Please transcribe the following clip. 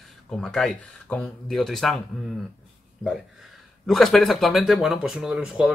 Con Mackay, con Diego Tristán, vale. Lucas Pérez actualmente, bueno, pues uno de los jugadores